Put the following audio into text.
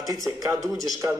Kartice, kad uđeš, kad